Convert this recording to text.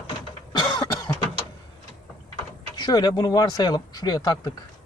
Şöyle bunu varsayalım. Şuraya taktık.